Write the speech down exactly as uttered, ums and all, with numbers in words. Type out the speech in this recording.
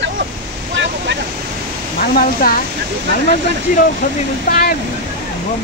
मालमालचा मालमालचा चिरो खबी ताय।